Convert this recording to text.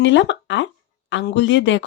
নিলাম। আর আঙ্গুল দিয়ে দেখো।